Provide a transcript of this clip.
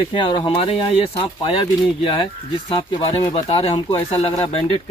देखें, और हमारे यहाँ ये सांप पाया भी नहीं गया है। जिस सांप के बारे में बता रहे हैं, हमको ऐसा लग रहा है बैंडेड।